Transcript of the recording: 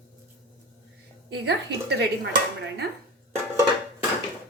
ಈಗ ಹಿಟ್ಟು ರೆಡಿ ಮಾಡ್ಕೊಂಬಿಡೋಣ.